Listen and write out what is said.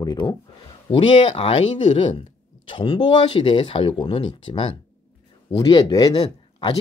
마무리로 우리의 아이들은 정보화 시대에 살고는 있지만 우리의 뇌는